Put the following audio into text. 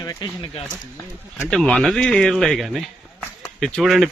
Vacation కాదు. అంటే మనది ఏర్లే కానీ ఇది చూడండి.